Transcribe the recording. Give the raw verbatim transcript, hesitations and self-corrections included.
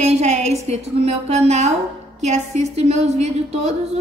Quem já é inscrito no meu canal, que assiste meus vídeos todos os